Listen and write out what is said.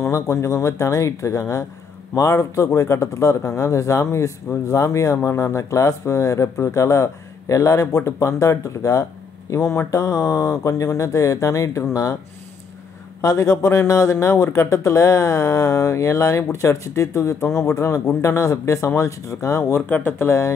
கொஞ்சம் கொஞ்சமாக திணறிட்டு இருக்காங்க. மாற்றக்கூடிய கட்டத்தில் தான் இருக்காங்க. அந்த ஜாம்பியான அந்த கிளாஸ் ரெப் இருக்கால எல்லாரையும் போட்டு பந்தாடிட்டு இருக்கா. இவன் மட்டும் கொஞ்சம் கொஞ்சம் திணறிட்டு இருந்தான். அதுக்கப்புறம் என்ன ஆகுதுன்னா, ஒரு கட்டத்தில் எல்லாரையும் பிடிச்சி அடிச்சுட்டு தூக்கி தொங்க போட்டு அந்த குண்டானா அப்படியே சமாளிச்சுட்டு இருக்கான். ஒரு கட்டத்தில்.